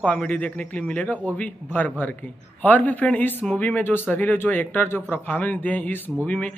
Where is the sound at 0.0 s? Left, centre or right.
Left.